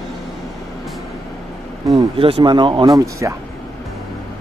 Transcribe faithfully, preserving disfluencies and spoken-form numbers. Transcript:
うん、広島の尾道じゃ。